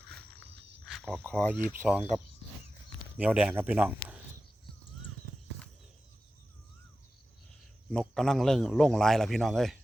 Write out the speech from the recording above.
กค22กับ เหนียวแดงครับพี่น้อง นกกำลังเริ่มลงลายแล้วพี่น้องเอ้ย